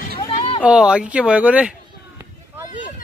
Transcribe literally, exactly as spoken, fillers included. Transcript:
अँ अघि के भएको रे?